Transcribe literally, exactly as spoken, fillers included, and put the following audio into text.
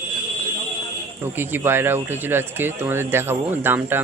তো কী কী পায়রা উঠেছিল আজকে তোমাদের দেখাবো। দামটা।